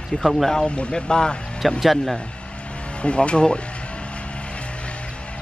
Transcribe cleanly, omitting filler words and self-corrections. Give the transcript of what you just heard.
Chứ không là cao 1m3, chậm chân là không có cơ hội.